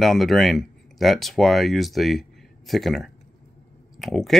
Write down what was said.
Down the drain. That's why I use the thickener. Okay.